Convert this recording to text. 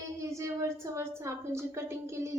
हे जे वरचं वरचं आपण जे कटिंग केलेली.